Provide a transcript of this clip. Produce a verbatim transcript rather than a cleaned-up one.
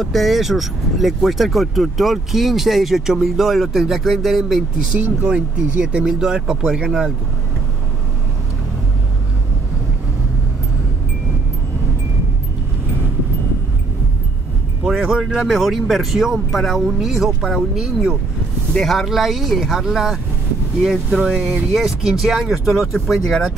Lote de esos le cuesta al constructor quince, dieciocho mil dólares, lo tendría que vender en veinticinco, veintisiete mil dólares para poder ganar algo. Por eso es la mejor inversión para un hijo, para un niño, dejarla ahí, dejarla, y dentro de diez, quince años estos lotes pueden llegar a